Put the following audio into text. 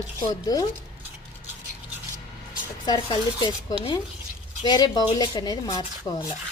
కలుపుకోవద్దు. ఒకసారి కలిపేసుకొని వేరే బౌల్లోకి అనేది మార్చుకోవాలి.